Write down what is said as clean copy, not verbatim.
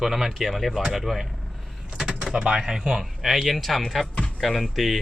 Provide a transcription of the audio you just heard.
ตัวน้ำมันเกียร์มาเรียบร้อยแล้วด้วย สบายหายห่วง แอร์เย็นฉ่ำครับ การันตี